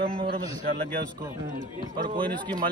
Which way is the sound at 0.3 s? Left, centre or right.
Right.